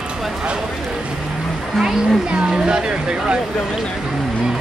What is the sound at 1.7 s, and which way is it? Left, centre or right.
Speech, centre.